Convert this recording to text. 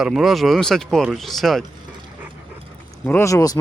Морожево, ну сядь поруч, сядь. Морожево.